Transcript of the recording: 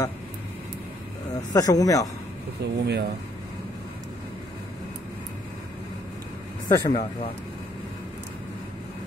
45秒。 45秒。 40秒是吧？